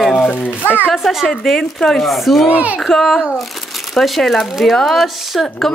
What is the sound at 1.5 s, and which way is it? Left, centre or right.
A woman's voice, centre.